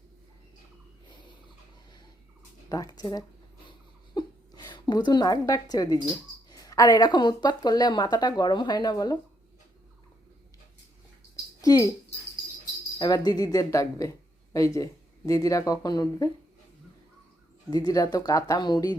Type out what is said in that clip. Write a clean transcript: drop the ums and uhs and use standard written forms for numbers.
ডাকছে দেখ, ভুতু নাক ডাকছে ওদিকে। আর এরকম উৎপাত করলে মাথাটা গরম হয় না বলো কি? এবার দিদিদের ডাকবে, এই যে দিদিরা কখন উঠবে? দিদিরা তো কাতা মুড়ি।